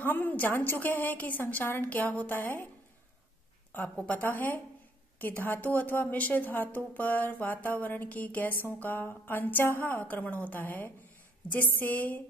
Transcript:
हम जान चुके हैं कि संक्षारण क्या होता है। आपको पता है कि धातु अथवा मिश्र धातु पर वातावरण की गैसों का अनचाहा आक्रमण होता है, जिससे